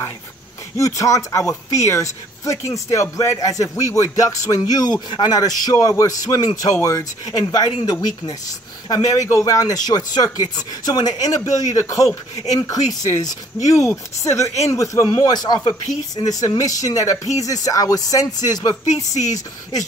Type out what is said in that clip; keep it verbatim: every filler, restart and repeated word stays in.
You taunt our fears, flicking stale bread as if we were ducks when you are not ashore we're swimming towards, inviting the weakness. A merry-go-round that short circuits, so when the inability to cope increases, you slither in with remorse, offer peace in the submission that appeases our senses, but feces is